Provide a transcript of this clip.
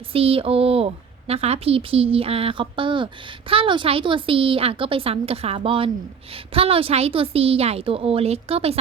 CO นะคะ PPER copper ถ้าเราใช้ตัว C อ่ะก็ไปซ้ำกับคาร์บอน ถ้าเราใช้ตัว C ใหญ่ตัว O เล็กก็ไป